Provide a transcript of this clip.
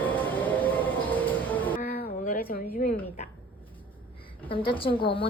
아, 오늘의 점심입니다. 남자친구 어머니.